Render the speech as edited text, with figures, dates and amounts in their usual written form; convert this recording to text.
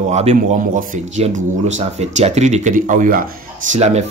A bɛ mɔgɔ mɔgɔ fɛ diɲɛ dugukolo sanfɛ, théâtre de ka di aw ye wa, silamɛ.